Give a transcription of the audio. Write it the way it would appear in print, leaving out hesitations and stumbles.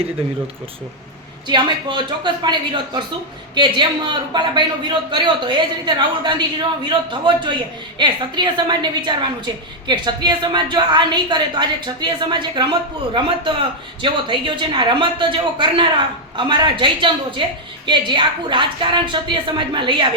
રીતે વિરોધ કરશો? જે અમે ચોક્કસપણે વિરોધ કરશું કે જેમ રૂપાલાભાઈનો વિરોધ કર્યો હતો એ જ રીતે રાહુલ ગાંધીજીનો વિરોધ થવો જ જોઈએ. એ ક્ષત્રિય સમાજને વિચારવાનું છે કે ક્ષત્રિય સમાજ જો આ નહીં કરે તો આજે ક્ષત્રિય સમાજ એક રમત જેવો થઈ ગયો છે ને આ રમત જેવો કરનારા અમારા જયચંદો છે કે જે આખું રાજકારણ ક્ષત્રિય સમાજમાં લઈ આવે.